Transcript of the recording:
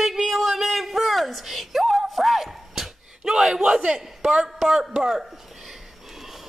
Make me eliminate first. You were right. No, I wasn't. Bark, bark, bark.